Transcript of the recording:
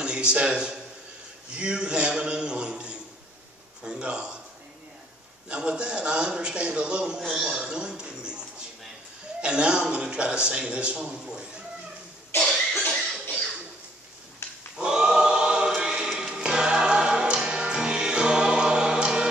And he says, you have an anointing from God. Amen. Now with that, I understand a little more what anointing means. Amen. And now I'm going to try to sing this song for you.